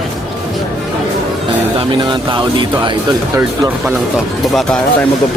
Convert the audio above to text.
Ang dami na nga tao dito, idol. Third floor pa lang to. Baba tayo. Tayo mag